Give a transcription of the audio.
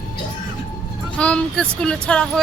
হোমকে স্কুলে ছাড়া।